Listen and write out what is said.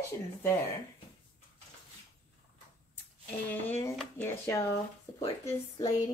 There. And yes, y'all, support this lady.